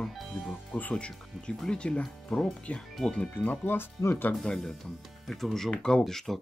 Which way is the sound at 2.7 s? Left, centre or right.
Left.